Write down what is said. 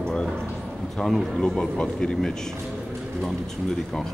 Այլ ընդհանուր գլոբալ պատկերի մեջ հիվանդությունների։